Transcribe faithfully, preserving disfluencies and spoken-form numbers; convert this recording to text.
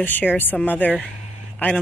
Share some other items.